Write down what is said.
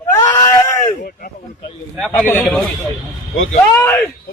Okay.